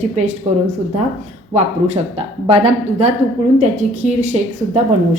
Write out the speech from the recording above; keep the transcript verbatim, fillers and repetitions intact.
Paste करूनसुद्धा वापरू शकता. बदाम दुधात उकळून त्याची खीर, शेकसुद्धा बनवू.